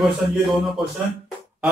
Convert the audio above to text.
Question, ये दोनों question.